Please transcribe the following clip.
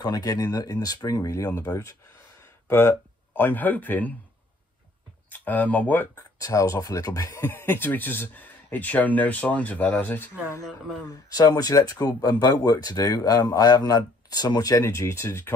On again in the spring, really, on the boat. But I'm hoping my work tails off a little bit, which is, it's shown no signs of that, has it? No, not at the moment. So much electrical and boat work to do. I haven't had so much energy to